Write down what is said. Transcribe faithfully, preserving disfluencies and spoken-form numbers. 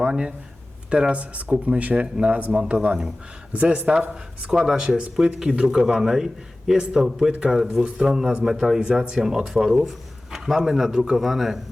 Teraz skupmy się na zmontowaniu. Zestaw składa się z płytki drukowanej. Jest to płytka dwustronna z metalizacją otworów. Mamy nadrukowane